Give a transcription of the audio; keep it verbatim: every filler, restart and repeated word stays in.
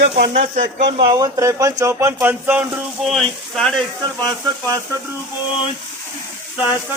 पन्नास, एकावन्न, बावन्न, त्रेपन्न, चौपन्न, पंचावन्न रुपये, साडे एकसष्ट, बासष्ट, पासष्ट रुपये, सहासष्ट.